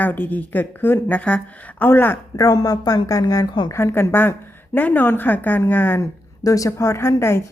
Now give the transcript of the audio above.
าวดีๆ เกิดขึ้นนะคะ เอาล่ะ เรามาฟังการงานของท่านกันบ้าง แน่นอนค่ะการงาน โดยเฉพาะท่านใด